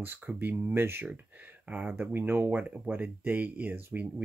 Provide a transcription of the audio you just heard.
Could be measured, that we know what a day is. We